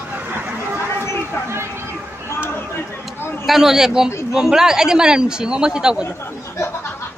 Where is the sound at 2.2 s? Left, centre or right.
Left.